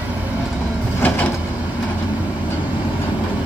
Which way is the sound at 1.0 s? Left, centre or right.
Left.